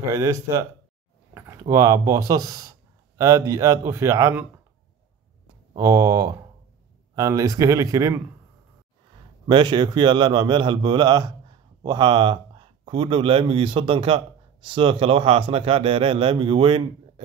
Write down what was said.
Faa'iidaysta, waa boosas aad iyo aad u fiican oo aan la iska heli karin. Meesha ay ku yaallaan waa meel halbowle ah. Waxaa kuu dhow laamigii 30-ka, sidoo kale waxaa asna kaa dheereen laamiga weyn.